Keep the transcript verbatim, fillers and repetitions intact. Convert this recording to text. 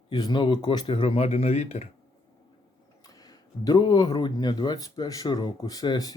І знову кошти громади на вітер. другого грудня дві тисячі двадцять першого року сесія.